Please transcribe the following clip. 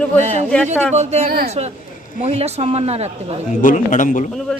বলছেন যে যদি বলতে একজন মহিলার সম্মান না রাখতে পারে। বলুন ম্যাডাম, বলুন। উনি।